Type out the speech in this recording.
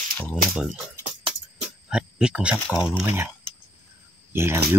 Ôi nó bự. Hết biết con sóc cò luôn cả nhà. Vậy là dữ.